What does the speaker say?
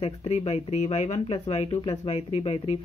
x3 by 3, y1 plus y2 plus y3 by 3.